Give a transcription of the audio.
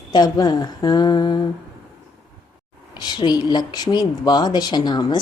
स्तवः। Shri Lakshmi द्वादशनाम।